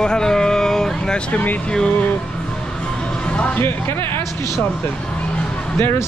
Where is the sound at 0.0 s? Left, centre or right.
Centre.